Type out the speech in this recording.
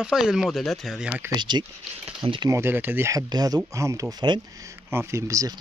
إلى الموديلات هذه، ها كيفاش تجي عندك الموديلات هذه، حب هذو ها متوفرين، ها فيهم بزاف.